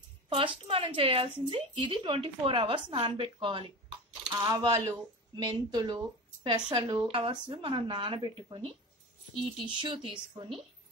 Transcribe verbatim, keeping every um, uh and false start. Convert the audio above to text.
First మనం చేయాల్సింది ఇది twenty four hours నానబెట్టుకోవాలి. ఆవాలు, మెంతులు, పెసలు అవర్స్ మనం నానబెట్టుకొని ఈ టిష్యూ తీసుకొని.